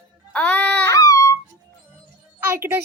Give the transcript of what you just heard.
Aa! Arkadaşlar.